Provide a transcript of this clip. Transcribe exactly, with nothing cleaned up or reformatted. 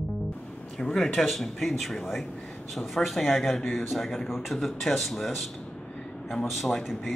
Okay, we're gonna test an impedance relay. So the first thing I gotta do is I gotta go to the test list. I'm gonna select impedance.